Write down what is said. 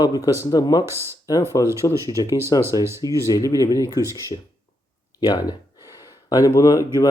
Fabrikasında max en fazla çalışacak insan sayısı 150, bilemedin 200 kişi. Yani hani buna güven.